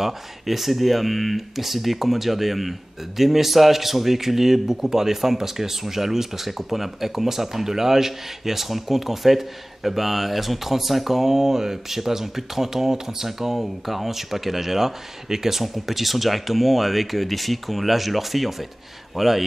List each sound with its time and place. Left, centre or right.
0.0 s a man's voice: centre